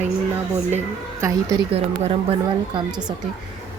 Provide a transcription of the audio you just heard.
आईंना बोलले, काहीतरी गरम गरम बनवाल का आमच्यासाठी?